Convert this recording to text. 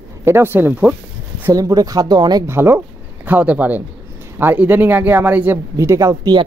এটাও সেলিম ফুড। সেলিম ফুডের খাদ্য অনেক ভালো, খাওয়াতে পারেন। আর ইদানিং আগে আমার এই যে ভিটেকাল পি।